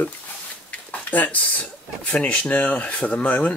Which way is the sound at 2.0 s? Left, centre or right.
Left.